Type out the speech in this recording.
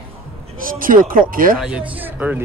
It's 2 o'clock, yeah? Yeah, it's early.